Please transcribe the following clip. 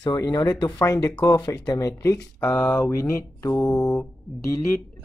So in order to find the cofactor matrix, we need to delete